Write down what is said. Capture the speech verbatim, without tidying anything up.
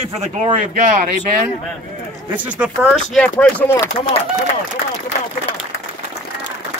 For the glory of God. Amen. Amen. This is the first. Yeah, praise the Lord. Come on, come on, come on, come on, come on.